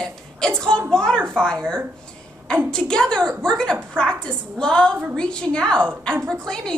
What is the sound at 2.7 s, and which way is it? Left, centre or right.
A woman's voice, centre.